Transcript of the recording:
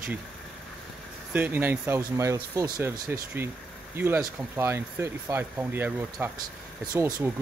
39,000 miles, full service history, ULEZ compliant, £35 a year road tax. It's also a